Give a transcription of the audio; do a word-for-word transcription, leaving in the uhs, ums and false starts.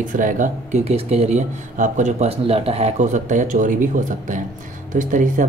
Risk रहेगा, क्योंकि इसके ज़रिए आपका जो personal data hack हो सकता है या चोरी भी हो सकता है। तो इस तरीके से।